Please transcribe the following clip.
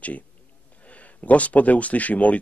Gospode, usliši molitvu.